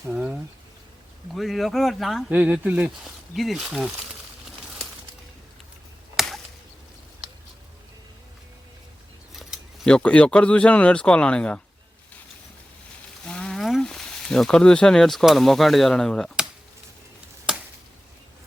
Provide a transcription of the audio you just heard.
Local పట్టినా? నెత్తులే. గిది. ఇది ఒక్కటి చూసా నువ్వు నేర్చుకోవాలి నాన్న. ఇంకా ఇది ఒక్కటి చూసా నేర్చుకోవాలి, మొఖాంటి చేయాలని కూడా.